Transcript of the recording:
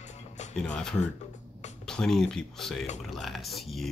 You know, I've heard plenty of people say over the last year.